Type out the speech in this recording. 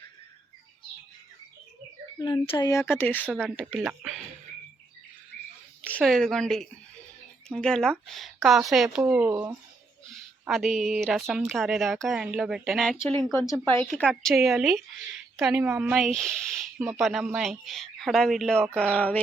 Lunch అయ్యాక తీస్తుందంటే పిల్ల. So ఇదిగోండి, గెల కాసేపు అది రసం కారేదాకా ఎండలో పెట్టాను. యాక్చువల్లీ ఇంకొంచెం పైకి కట్ చేయాలి, కానీ మా అమ్మాయి, మా పనమ్మాయి హడావిడిలో ఒక.